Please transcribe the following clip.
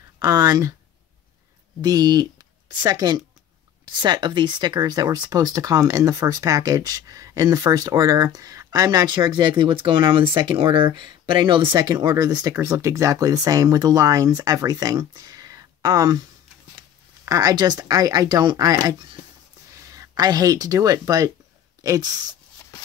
On the second set of these stickers that were supposed to come in the first package, in the first order. I'm not sure exactly what's going on with the second order, but I know the second order, the stickers looked exactly the same with the lines, everything. I hate to do it, but it's